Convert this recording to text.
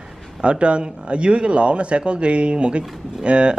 Ở trên, ở dưới cái lỗ nó sẽ có ghi một cái.